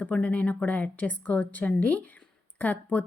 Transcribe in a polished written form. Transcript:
చింతపండునైనా కూడా యాడ్ చేసుకోవచ్చండి. కాకపోతే.